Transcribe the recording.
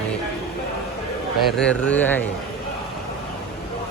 ไปเรื่อยๆ